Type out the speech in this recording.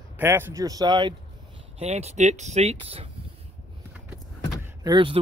Passenger side, hand-stitched seats. There's the